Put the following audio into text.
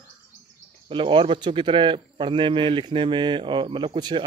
मतलब और बच्चों की तरह पढ़ने में, लिखने में और मतलब कुछ।